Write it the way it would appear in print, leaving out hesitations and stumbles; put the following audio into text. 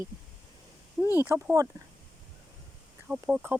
นี่ข้าวโพด ข้าวโพดข้าว